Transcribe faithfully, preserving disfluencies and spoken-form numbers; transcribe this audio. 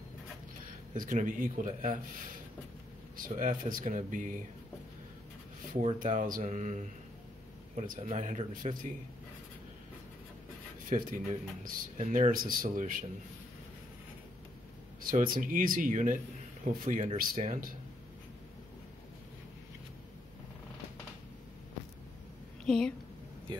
Is gonna be equal to F. So F is gonna be four thousand, what is that, nine hundred fifty? fifty newtons. And there's the solution. So it's an easy unit. Hopefully you understand. Yeah. Yeah.